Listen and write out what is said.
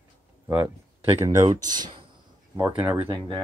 But taking notes, marking everything down.